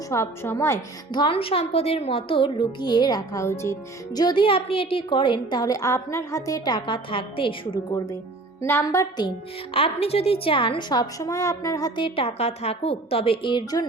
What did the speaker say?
সব সময় ধন সম্পদের মতো লুকিয়ে রাখা উচিত। যদি আপনি এটি করেন তাহলে আপনার হাতে টাকা থাকতে শুরু করবে। নাম্বার 3, আপনি যদি চান সবসময় আপনার হাতে টাকা থাকুক, তবে এর জন্য